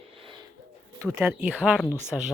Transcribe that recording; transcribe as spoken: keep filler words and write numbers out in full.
Тут я і гарно сажаю.